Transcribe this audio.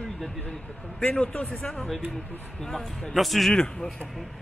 Il date des années 80. Benotto, c'est ça, non? Ouais, Benotto, c'était une marque italienne. Merci Gilles. Moi, je t'en prie.